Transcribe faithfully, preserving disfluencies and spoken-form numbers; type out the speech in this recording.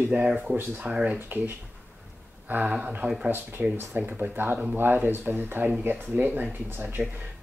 There, of course, is higher education, uh, and how Presbyterians think about that, and why it is by the time you get to the late nineteenth century,